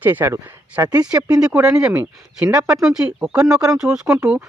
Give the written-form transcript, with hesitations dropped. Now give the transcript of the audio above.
చేశాడు. సతీష్ చెప్పింది కూడా నిజమే. చిన్నప్పటి నుంచి ఒకరినొకరం చూసుకుంటూ.